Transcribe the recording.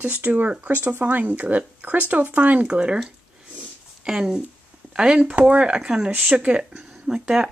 Stewart Crystal Fine Glitter, and I didn't pour it, I kind of shook it like that.